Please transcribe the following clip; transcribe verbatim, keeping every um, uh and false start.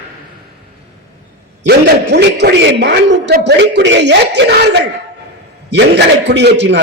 எங்கள் புலிக்கொடியை, மாண்புற்ற புலிக்கொடியை ஏற்றினார்கள், எங்களை குடியேற்றினார்கள்.